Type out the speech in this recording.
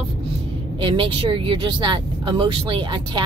and make sure you're just not emotionally attached.